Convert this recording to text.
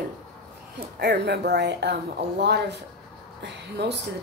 I remember most of the